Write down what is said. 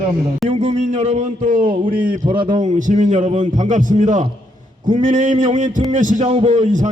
용구민 여러분, 또 우리 보라동 시민 여러분 반갑습니다. 국민의힘 용인특례시장 후보 이상.